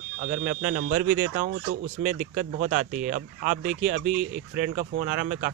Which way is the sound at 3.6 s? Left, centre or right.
Centre.